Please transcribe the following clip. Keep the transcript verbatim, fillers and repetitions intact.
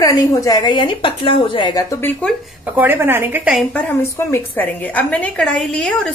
Running हो जाएगा, यानी पतला हो जाएगा। तो बिल्कुल पकौड़े बनाने के टाइम पर हम इसको मिक्स करेंगे। अब मैंने कढ़ाई ली है और